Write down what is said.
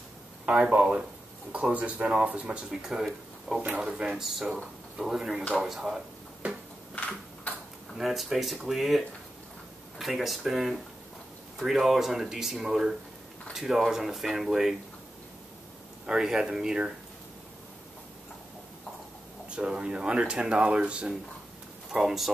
Eyeball it and close this vent off as much as we could, open other vents so the living room was always hot. And that's basically it. I think I spent $3 on the DC motor, $2 on the fan blade. I already had the meter. So, you know, under $10 and problem solved.